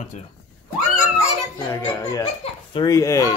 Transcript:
There you go, yeah. 3A.